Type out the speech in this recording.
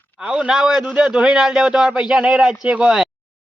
આવું ના હોય, દૂધે ધોઈ ના દેવું, તમારા પૈસા નહીં રાજ છે કોઈ.